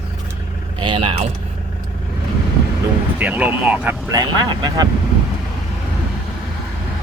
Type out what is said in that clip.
แอร์หนาว ดูเสียงลมออกครับ แรงมากนะครับ